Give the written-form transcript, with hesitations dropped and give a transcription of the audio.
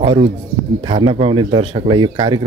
अरू थाहा नपाउने दर्शकलाई यो कार्यक्रम।